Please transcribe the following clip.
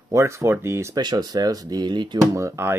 Works for the special cells, the lithium